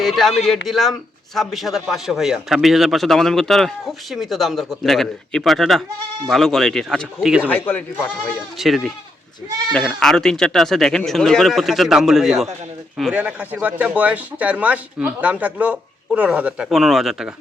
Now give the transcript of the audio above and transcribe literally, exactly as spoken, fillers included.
এটা আমি রেট দিলাম ছাব্বিশ হাজার পাঁচশো ভাইয়া। ছাব্বিশ হাজার পাঁচশো দামাদামি করতে পারবে? খুব সীমিত দাম দর করতে পারবে। দেখেন এই পাঠাটা ভালো কোয়ালিটির। আচ্ছা ঠিক আছে ভাই, হাই কোয়ালিটির পাঠা ভাইয়া। ছেড়ে দিই। দেখেন আরো তিন চারটা আছে, দেখেন সুন্দর করে প্রত্যেকটার দাম বলে দিব। হরিয়ানা খাসির বাচ্চা, বয়স চার মাস, দাম থাকলো পনেরো হাজার টাকা। পনেরো হাজার টাকা।